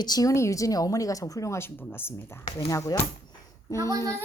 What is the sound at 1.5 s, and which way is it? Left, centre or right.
Speech, left.